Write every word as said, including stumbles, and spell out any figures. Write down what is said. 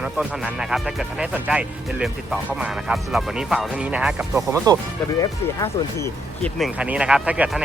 ต้นๆเท่านั้นนะครับ ถ้าเกิดท่านใดสนใจอย่าลืมติดต่อเข้ามานะครับสำหรับวันนี้ฝากไว้เท่านี้นะฮะกับตัวโคมัตสุ ดับเบิลยู เอฟ สี่ห้าศูนย์ ที ขีดหนึ่งคันนี้นะครับถ้าเกิดท่าน